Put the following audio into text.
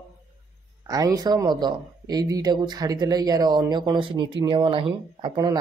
ଆଇଁଷ, ମଦ ଏଇ ଦୁଇଟାକୁ ଛାଡ଼ିଦେଲେ ୟାର ଅନ୍ୟ କୌଣସି ନୀତି ନିୟମ ନାହିଁ। ଆପଣ।